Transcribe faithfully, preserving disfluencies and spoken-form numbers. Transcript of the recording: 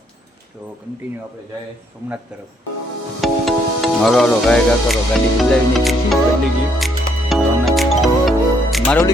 તો કન્ટિન્યુ આપણે જાય સોમનાથ તરફ. હાલો હાલો, ગાય ગા કરો. ગાડી બદલાવી નાખી છે, બદલી ગઈ. રોનક મારો.